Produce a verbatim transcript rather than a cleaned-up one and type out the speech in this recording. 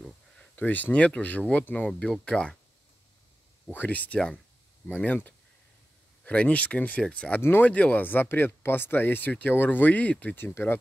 То есть нету животного белка у христиан в момент хронической инфекции. Одно дело запрет поста, если у тебя ОРВИ, ты температура.